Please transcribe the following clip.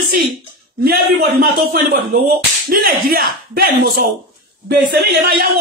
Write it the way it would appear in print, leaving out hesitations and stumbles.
Sí ní everybody máa tó fún anybody lówó ní Nàìjíríà. Bẹ́ẹ̀ ni mo sọ o, gbèsè mi lè máa yáwó.